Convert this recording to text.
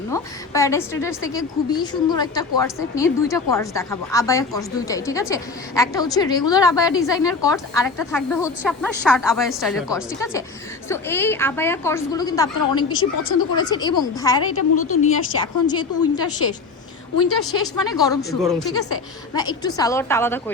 Paradise traders থেকে খুবই সুন্দর একটা কোয়ার সেট নিয়ে দুইটা কোয়ার্স দেখাবো, আবায়া কর্স দুইটাই, ঠিক আছে? একটা হচ্ছে রেগুলার আবায়া ডিজাইনের কর্স, আর একটা থাকবে হচ্ছে আপনার শার্ট আবায়া স্টাইলের কর্স, ঠিক আছে? সো এই আবায়া কর্সগুলো কিন্তু আপনারা অনেক বেশি পছন্দ করেছেন এবং ভাইয়ারা এটা মূলত নিয়ে আসছে এখন যেহেতু উইন্টার শেষ, উইন্টার শেষ মানে গরম শুরু, ঠিক আছে? বা একটু সালোয়ারটা আলাদা করে।